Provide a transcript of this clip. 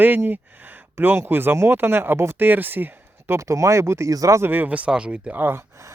Глині, пленкою замотане або в тирсі. Тобто має бути і зразу ви висаджуєте. А